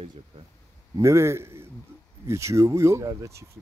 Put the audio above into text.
Cephe. Nereye geçiyor bu yol? İleride çiftlik.